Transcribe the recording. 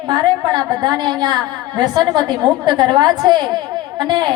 મારે પણ આ બધાને અહીંયા વ્યસનમાંથી મુક્ત કરવા છે. અને